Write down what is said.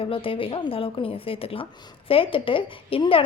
எவ்வளோ தேவையோ அந்த அளவுக்கு நீங்கள் சேர்த்துக்கலாம். சேர்த்துட்டு இந்த